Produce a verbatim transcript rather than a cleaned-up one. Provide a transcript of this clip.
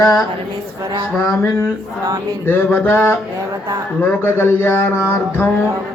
పరమేశ్వర స్వామిన్ స్వామిన్ దేవత దేవత లోక కళ్యాణార్థం.